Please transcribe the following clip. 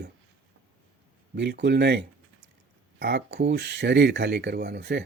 બિલકુલ નહીં, આખું શરીર ખાલી કરવાનું છે.